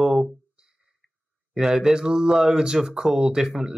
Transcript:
You know, there's loads of cool different